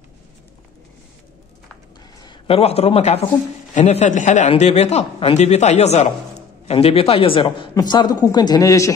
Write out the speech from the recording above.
غير واحد ال remarque عافاكم، هنا في هذه الحالة عندي بيتا هي zéro، عندي بيتا هي zéro. نفترض كون كانت هنايا شي.